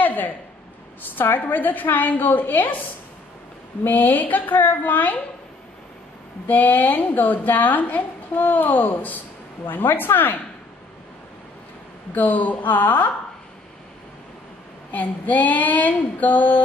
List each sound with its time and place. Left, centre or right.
0.0 s a sound: left
1.1 s a woman's voice: left
3.8 s a woman's voice: left
6.4 s a woman's voice: left
12.1 s a woman's voice: left
14.9 s a woman's voice: left